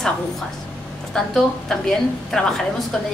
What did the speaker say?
Agujas. Por tanto, también trabajaremos con ellas.